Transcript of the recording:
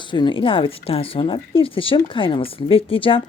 Suyunu ilave ettikten sonra bir taşım kaynamasını bekleyeceğim.